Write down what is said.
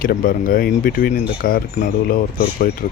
பாருங்கள், இன்பிட்வீன் இந்த காருக்கு நடுவில் ஒருத்தர் போயிட்டுருக்காரு.